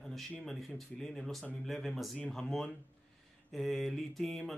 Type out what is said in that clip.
אנשים מניחים תפילין, הם לא שמים לב, הם מזיעים המון. לעתים.